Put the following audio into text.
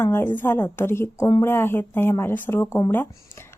सांगायचं झालं तर ही कोंबड्या आहेत ना, ह्या माझ्या सर्व कोंबड्या.